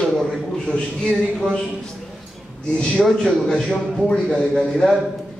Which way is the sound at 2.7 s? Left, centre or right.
Left.